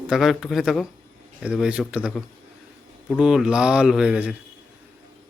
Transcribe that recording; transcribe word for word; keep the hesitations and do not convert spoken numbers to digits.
তাকাও একটুখানি, তাকাও। এই দেখো, এই চোখটা দেখো, পুরো লাল হয়ে গেছে।